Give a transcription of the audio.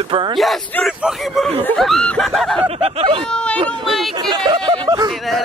It burn? Yes, dude, it fucking burned! No, I don't like it.